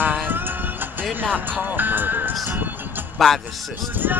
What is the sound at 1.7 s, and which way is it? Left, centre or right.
Music, right.